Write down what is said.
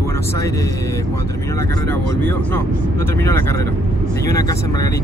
Buenos Aires, cuando terminó la carrera volvió. No, no terminó la carrera. Tenía una casa en Margarita.